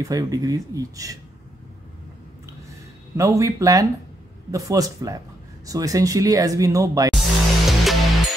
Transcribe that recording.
Degrees each. Now we plan the first flap. So essentially, as we know, by